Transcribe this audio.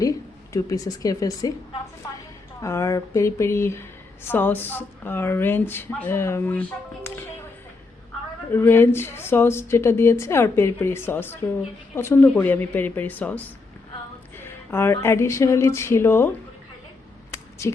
Two pieces খেয়ে ফেলছি। আর peri peri sauce আর ranch sauce যেটা দিয়েছে, আর peri peri sauce তো পছন্দ করি আমি peri peri sauce. আর অ্যাডিশনালি ছিল।